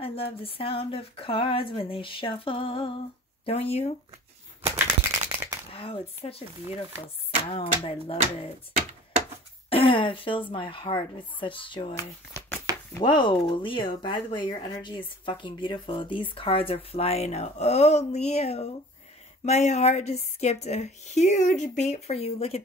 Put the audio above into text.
I love the sound of cards when they shuffle. Don't you? Oh, it's such a beautiful sound. I love it. It fills my heart with such joy. Whoa, Leo, by the way, your energy is fucking beautiful. These cards are flying out. Oh, Leo, my heart just skipped a huge beat for you. Look at